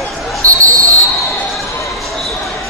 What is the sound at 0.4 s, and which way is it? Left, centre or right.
Basketball bounce, left.